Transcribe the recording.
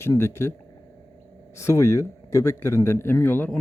İçindeki sıvıyı göbeklerinden emiyorlar.